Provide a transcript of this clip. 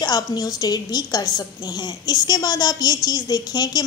आप news trade भी कर सकते हैं। इसके बाद आप ये चीज़ देखें कि।